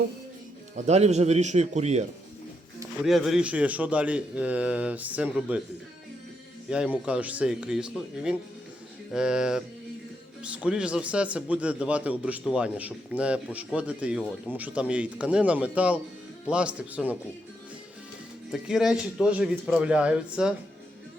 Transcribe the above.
А далі вже вирішує кур'єр. Кур'єр вирішує, що далі з цим робити. Я йому кажу, що це є крісло, і він, скоріш за все, це буде давати обрештування, щоб не пошкодити його. Тому що там є і тканина, метал, пластик, все на купу. Такі речі теж відправляються.